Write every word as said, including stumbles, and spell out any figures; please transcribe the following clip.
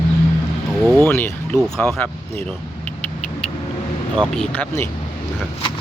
โอ้นี่ลูกเขาครับนี่ดู ออกอีกครับนี่นะฮะ